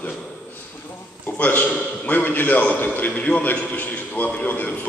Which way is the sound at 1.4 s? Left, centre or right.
Left.